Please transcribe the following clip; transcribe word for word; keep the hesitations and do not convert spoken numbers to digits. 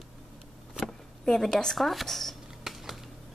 We have a Dusclops.